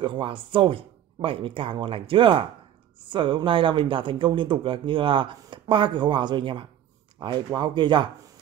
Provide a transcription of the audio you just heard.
Cửa hòa rồi, 70k ngon lành chưa? Sở hôm nay là mình đã thành công liên tục như là ba cửa hòa rồi anh em ạ. Đấy, quá ok chưa?